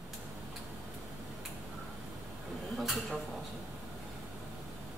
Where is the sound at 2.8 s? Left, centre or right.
Centre.